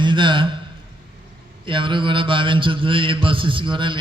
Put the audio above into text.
మీద ఎవరు కూడా భావించొద్దు, ఏ బస్సెస్ కూడా.